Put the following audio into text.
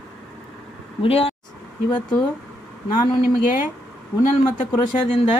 Video. ಇವತ್ತು ನಾನು ನಿಮಗೆ ಉನಲ್ ಮತ್ತು ಕ್ರೋಶದಿಂದ.